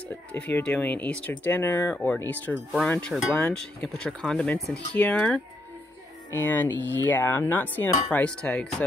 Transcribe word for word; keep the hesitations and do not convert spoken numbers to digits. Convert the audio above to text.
If you're doing Easter dinner or an Easter brunch or lunch, you can put your condiments in here. And yeah, I'm not seeing a price tag, so.